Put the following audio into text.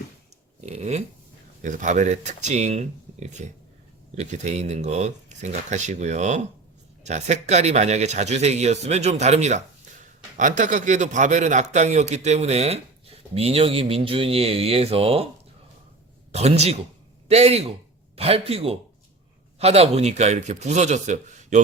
예. 그래서 바벨의 특징 이렇게 돼 있는 거 생각하시고요. 자, 색깔이 만약에 자주색이었으면 좀 다릅니다. 안타깝게도 바벨은 악당이었기 때문에 민혁이 민준이에 의해서 던지고 때리고 밟히고 하다 보니까 이렇게 부서졌어요.